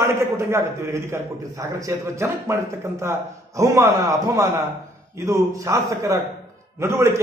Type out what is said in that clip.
ಕಾಣಿಕೆ ಕೊಟ್ಟಂಗೆ ಆಗುತ್ತೆ ಇವರಿಗೆ ಅಧಿಕಾರ ಕೊಟ್ಟಿದ್ದು. ಸಾಗರ ಕ್ಷೇತ್ರದ ಜನಕ್ಕೆ ಮಾಡಿರ್ತಕ್ಕಂಥ ಅವಮಾನ, ಅಪಮಾನ, ಇದು ಶಾಸಕರ ನಡವಳಿಕೆ.